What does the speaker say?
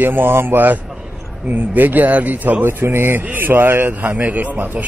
یه ماه هم باید بگردی تا بتونی شاید همه قسمتاش.